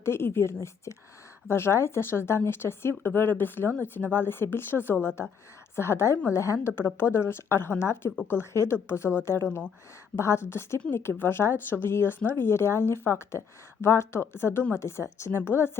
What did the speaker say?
І вірності. Вважається, що з давніх часів вироби з льону цінувалися більше золота. Згадаймо легенду про подорож аргонавтів у Колхиду по золоте руно. Багато дослідників вважають, що в її основі є реальні факти. Варто задуматися, чи не була це